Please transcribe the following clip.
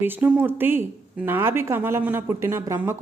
విష్ణుమూర్తి నాభి కమలమున పుట్టిన బ్రహ్మకు.